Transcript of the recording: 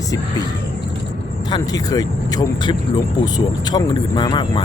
10 ปี ท่านที่เคยชมคลิปหลวงปู่สวงช่องอื่นๆมามากมาย